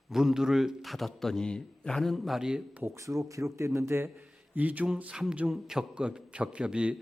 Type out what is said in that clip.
문들을 닫았더니 라는 말이 복수로 기록됐는데 2중 3중 겹겹이.